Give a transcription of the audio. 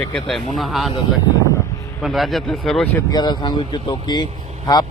शक्यता आहे, म्हणून हा अंदाज लक्षात ठेवा. पण राज्यातल्या सर्व शेतकऱ्याला सांगू इच्छितो की हा.